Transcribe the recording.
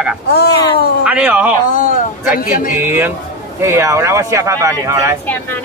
啊。哦。按呢哦吼。来进行，这后来我写较慢的吼来。